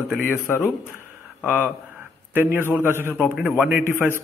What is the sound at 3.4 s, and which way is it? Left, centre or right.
Speech, centre.